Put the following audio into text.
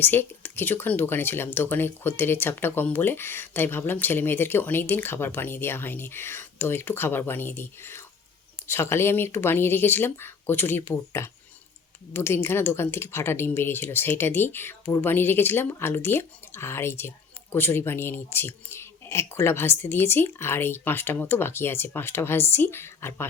এসে কিছুক্ষণ দোকানে ছিলাম। দোকানে খদ্দেরের চাপটা কম বলে তাই ভাবলাম ছেলে মেয়েদেরকে অনেক দিন খাবার বানিয়ে দেওয়া হয়নি, তো একটু খাবার বানিয়ে দিই। সকালেই আমি একটু বানিয়ে রেখেছিলাম কচুরির পুরটা। দু তিনখানা দোকান থেকে ফাটা ডিম বেরিয়েছিলো, সেইটা দিয়েই পুর বানিয়ে রেখেছিলাম আলু দিয়ে। আর এই যে কচুরি বানিয়ে নিচ্ছি, এক খোলা ভাজতে দিয়েছি, আর এই 5টা মতো বাকি আছে, 5টা ভাজছি আর 5।